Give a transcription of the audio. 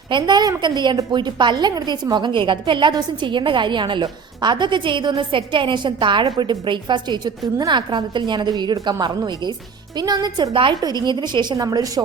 എന്തായാലും നമുക്ക് എന്ത് ചെയ്യാണ്ട് പോയിട്ട് പല്ലങ്ങോട്ട് തേച്ച് മുഖം കേൾക്കുക. അതിപ്പോൾ എല്ലാ ദിവസവും ചെയ്യേണ്ട കാര്യമാണല്ലോ. അതൊക്കെ ചെയ്തൊന്ന് സെറ്റ് ആയതിനു ശേഷം താഴെ പോയിട്ട് ബ്രേക്ക്ഫാസ്റ്റ് കഴിച്ചു. തിന്നണ ആക്രാന്തത്തിൽ ഞാനത് വീഡിയോ എടുക്കാൻ മറന്നുപോയി ഗൈസ്. പിന്നെ ഒന്ന് ചെറുതായിട്ട് ഒരുങ്ങിയതിന് ശേഷം നമ്മളൊരു